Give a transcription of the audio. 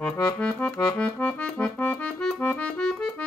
(no speech)